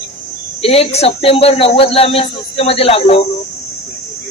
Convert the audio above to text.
1 September 90ला मी संस्थेमध्ये लागलो.